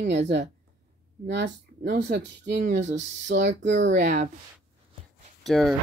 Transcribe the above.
As a no such thing as a Sarcoraptor.